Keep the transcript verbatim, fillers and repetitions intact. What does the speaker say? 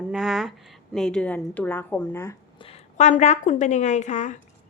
นะคะในเดือนตุลาคมนะ ความรักคุณเป็นยังไงคะ?